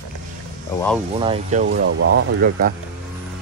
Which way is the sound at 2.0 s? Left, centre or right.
Right.